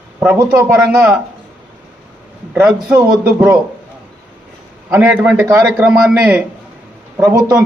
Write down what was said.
ప్రభుత్వ పరంగా డ్రగ్స్ వద్దు బ్రో అనేటువంటి కార్యక్రమాన్ని ప్రభుత్వం.